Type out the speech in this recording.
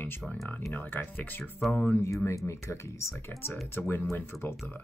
Going on. You know, like I fix your phone, you make me cookies. Like it's a win-win for both of us.